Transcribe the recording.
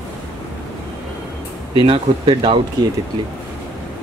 बिना खुद पे डाउट किए तितली।